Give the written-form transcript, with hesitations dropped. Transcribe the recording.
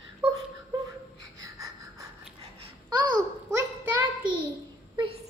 Oh, where's Daddy? Where's